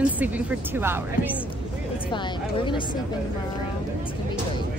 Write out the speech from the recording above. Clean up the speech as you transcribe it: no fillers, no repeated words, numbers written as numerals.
Been sleeping for 2 hours. It's fine. We're gonna sleep in tomorrow. It's gonna be great.